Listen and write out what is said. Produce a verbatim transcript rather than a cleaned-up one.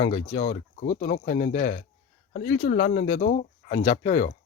거 있죠. 그것도 놓고 했는데 한 일주일 놨는데도 안 잡혀요.